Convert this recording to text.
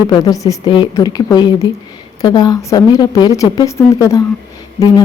ప్రదర్శిస్తే దొరికిపోయేది కదా, సమీర పేరు చెప్పేస్తుంది కదా. దీని.